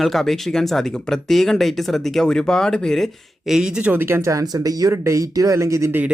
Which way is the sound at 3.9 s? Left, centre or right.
Right.